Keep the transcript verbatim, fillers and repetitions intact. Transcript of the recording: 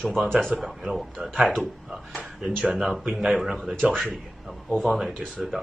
中方再次表明了我们的态度啊，人权呢不应该有任何的教师爷。那么欧方呢也对此表。